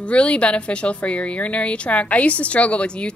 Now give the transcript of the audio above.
Really beneficial for your urinary tract. I used to struggle with